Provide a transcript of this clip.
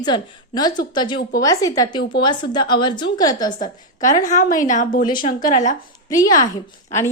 जण न चुकता जे उपवास येतात ते उपवास सुद्धा आवर्जून करत असतात, कारण हा महिना भोले शंकराला प्रिय आहे. आणि